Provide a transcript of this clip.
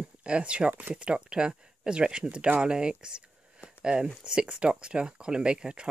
Earthshock, Fifth Doctor, Resurrection of the Daleks, Sixth Doctor, Colin Baker,